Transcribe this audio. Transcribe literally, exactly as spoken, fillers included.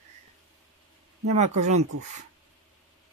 Nie ma korzonków.